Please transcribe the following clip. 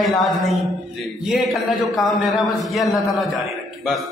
इलाज नहीं। ये एक अल्लाह जो काम ले रहा है, बस ये अल्लाह ताला जारी रखे। बस।